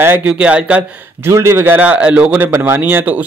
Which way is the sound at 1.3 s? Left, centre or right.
Right.